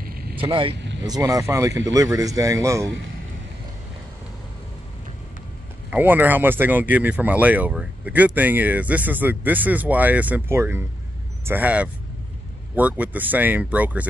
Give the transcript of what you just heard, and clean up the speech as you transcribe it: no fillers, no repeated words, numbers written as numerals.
Tonight is when I finally can deliver this dang load. I wonder how much they're gonna give me for my layover. The good thing is, this is why it's important to have work with the same brokers.